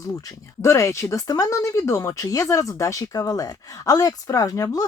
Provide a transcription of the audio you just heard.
Розлучення. До речі, достеменно невідомо, чи є зараз в Даші кавалер, але як справжня блогерка,